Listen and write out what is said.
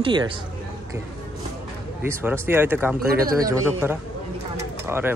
Years, okay. 20 વર્ષથી આવી રીતે કામ કરી રહ્યા, તમે જો તો ખરા. અરે.